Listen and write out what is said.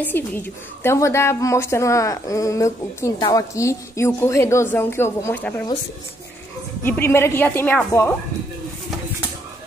Esse vídeo. Então vou dar mostrando o meu quintal aqui e o corredorzão que eu vou mostrar pra vocês. E primeiro aqui já tem minha bola.